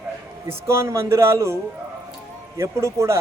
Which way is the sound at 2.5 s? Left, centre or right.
Right.